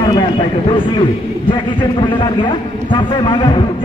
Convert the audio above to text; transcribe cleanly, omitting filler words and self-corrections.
Man taike Bruce Lee, Jackie Chan ko lelan giya, sabse mahanga.